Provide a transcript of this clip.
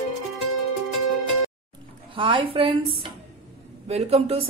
Hi friends, welcome to.